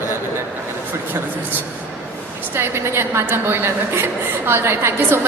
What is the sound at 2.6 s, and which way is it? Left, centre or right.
A woman's voice, right.